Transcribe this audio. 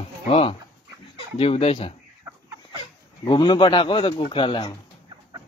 हो, जिउँदैछ। घुम्नु पठाएको त कुखुरालाई अब।